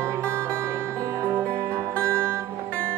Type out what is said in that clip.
(no speech)